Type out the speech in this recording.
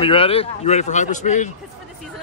You ready? You ready for hyperspeed?